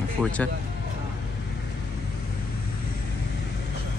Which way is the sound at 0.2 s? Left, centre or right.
Centre.